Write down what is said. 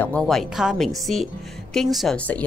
嘅維他命 C，經常食用。